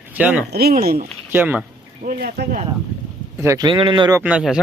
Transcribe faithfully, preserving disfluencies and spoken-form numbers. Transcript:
શેનો? રીંગણીનો. કેમાં? ઓલા તગારા. રીંગણીનો રોપ નાખ્યા છે.